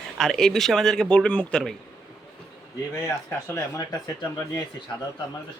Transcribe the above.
আর এই বিষয়ে আমাদেরকে বলবেন মুক্তার ভাই। জি ভাই, আজকে আসলে এমন একটা সেট আমরা নিয়ে এসেছি, সাধারণত আমাদের।